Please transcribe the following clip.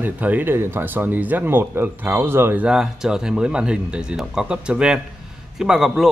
Thì thấy đây điện thoại Sony Z1 đã được tháo rời ra chờ thay mới màn hình để di động cao cấp.vn. Khi bạn gặp lỗi.